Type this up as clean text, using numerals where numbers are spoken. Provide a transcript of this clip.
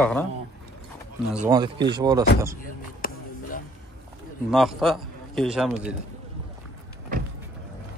Axir, zvon etib kelishib olasizlar. Naqdda kelishamiz dedi.